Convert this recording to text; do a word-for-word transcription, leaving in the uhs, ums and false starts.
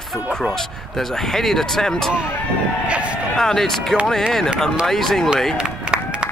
Foot cross. There's a headed attempt, and it's gone in amazingly.